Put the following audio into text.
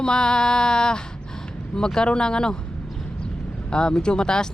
Magkaroon ng ano, medyo mataas.